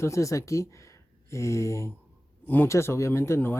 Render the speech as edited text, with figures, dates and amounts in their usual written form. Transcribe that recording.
Entonces aquí muchas obviamente no van.